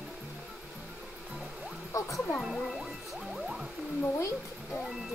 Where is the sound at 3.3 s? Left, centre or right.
Centre.